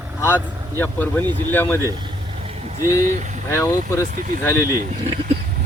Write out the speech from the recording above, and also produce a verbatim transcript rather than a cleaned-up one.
आज या परभणी जिल्ह्यामध्ये जे भयावह परिस्थिती झालेली आहे.